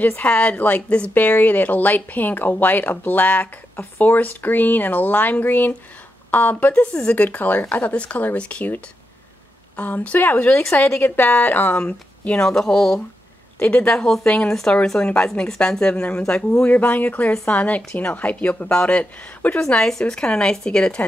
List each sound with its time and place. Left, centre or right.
0.0 s speech: left
0.3 s speech: left
0.6 s speech: left
0.8 s speech: left
1.1 s speech: left
6.7 s speech: left
7.2 s speech: left
9.8 s speech: left
11.8 s speech: left
13.6 s speech: left
15.2 s speech: centre
15.8 s speech: left
19.7 s speech: centre